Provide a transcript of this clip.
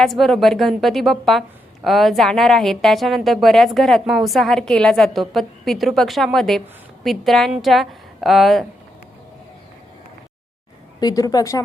त्याचबरोबर गणपती बाप्पा जाणार आहेत. त्याच्यानंतर बऱ्याच घरात मांसाहार केला जातो. पण पितृपक्षामध्ये पितृपक्षा.